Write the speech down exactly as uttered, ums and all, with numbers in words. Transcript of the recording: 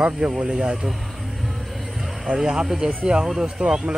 भव्य बोले जाए तो। और यहाँ पे जैसे आओ दोस्तों आप मतलब।